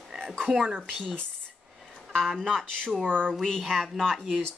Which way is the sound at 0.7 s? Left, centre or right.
Centre.